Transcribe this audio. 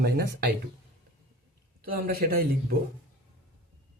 Minus I2। তো আমরা সেটাই লিখব।